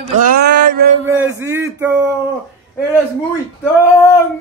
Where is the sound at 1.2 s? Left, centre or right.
Centre.